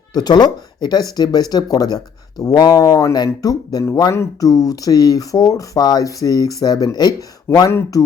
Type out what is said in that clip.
তো চলো এটা step by step করা যাক। তো 1 and 2, then 1 2 3 4 5 6 7 8, 1 2।